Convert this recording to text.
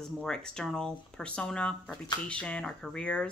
More external persona, reputation, our careers.